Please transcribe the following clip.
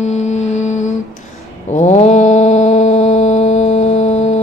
ఓం.